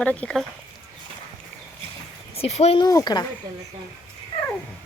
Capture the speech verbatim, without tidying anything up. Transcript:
സിഫോയി നോക്കടാ.